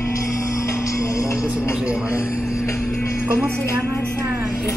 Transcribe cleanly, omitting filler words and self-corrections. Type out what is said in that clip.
La grande, ¿cómo se llamará? ¿Cómo se llama esa?